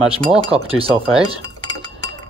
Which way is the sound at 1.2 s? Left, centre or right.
Centre.